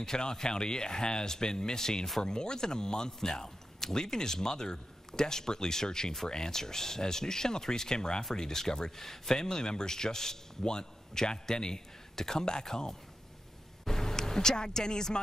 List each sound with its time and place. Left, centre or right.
0.0 s a man's voice: left
13.8 s vehicle: centre